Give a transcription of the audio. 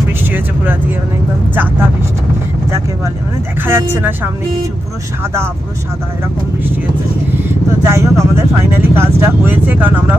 বৃষ্টি হয়েছে পুরো আজকে, মানে একদম জাতা বৃষ্টি যাকে বলে, মানে দেখা যাচ্ছে না সামনে কিছু, পুরো সাদা পুরো সাদা এরকম বৃষ্টি হয়েছে। তো যাই হোক, আমাদের ফাইনালি কাজটা হয়েছে, কারণ আমরা